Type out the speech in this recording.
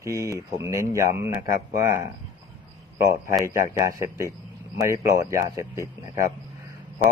ที่ผมเน้นย้ำนะครับว่า ปลอดภัยจากยาเสพติดไม่ได้ปลอดยาเสพติดนะครับ เพราะ